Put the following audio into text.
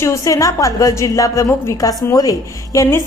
शिवसेना पालघर जिल्हा प्रमुख विकास मोरे यांनी.